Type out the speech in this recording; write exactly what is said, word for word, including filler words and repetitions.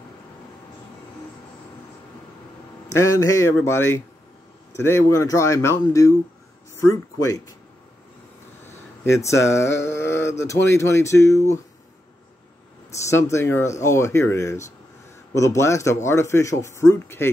And hey everybody, today we're gonna try Mountain Dew Fruitquake. It's uh, the twenty twenty-two something or, oh, here it is. With a blast of artificial fruit cake.